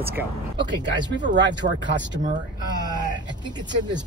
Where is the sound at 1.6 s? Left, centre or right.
Right.